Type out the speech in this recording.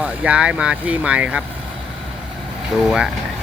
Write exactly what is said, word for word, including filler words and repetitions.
ย้ายมาที่ใหม่ครับ ดูฮะ